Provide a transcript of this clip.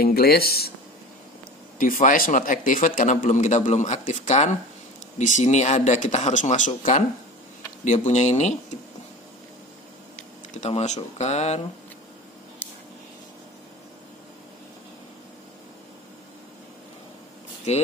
English. Device not activated karena kita belum aktifkan. Di sini ada, kita harus masukkan dia punya ini. Kita masukkan. Oke.